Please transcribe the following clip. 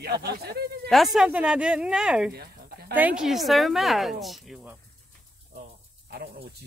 That's something I didn't know. Yeah, okay. Thank you so much. You're welcome. I don't know what you